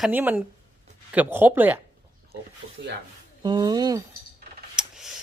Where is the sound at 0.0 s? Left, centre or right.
Centre.